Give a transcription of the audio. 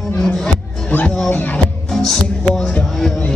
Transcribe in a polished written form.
You know, sick boys die young.